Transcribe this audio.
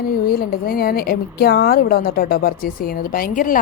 UAE-യിലുണ്ടെങ്കിൽ ഞാൻ മിക്കവാറും ഇവിടെ വന്നിട്ടോ പർച്ചേസ് ചെയ്യുന്നത്. ഭയങ്കര.